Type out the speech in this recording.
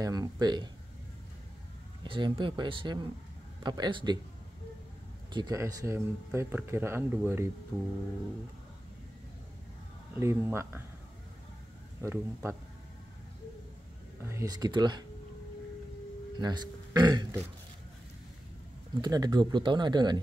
SMP. SMP apa SM apa SD? Jika SMP perkiraan 2005, 2004. Ah, ya segitulah. Nah, tuh. Mungkin ada 20 tahun ada nggak nih?